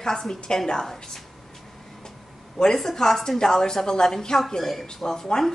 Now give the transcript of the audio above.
Cost me $10. What is the cost in dollars of 11 calculators? Well, if one